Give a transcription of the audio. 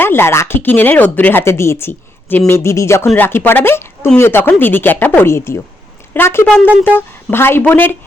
রাখি কিনে এনে রোদ্দুরের হাতে দিয়েছি যে মেয়ে দিদি যখন রাখি পরাবে তুমিও তখন দিদিকে একটা পরিয়ে দিও। রাখি বন্ধন তো ভাই বোনের।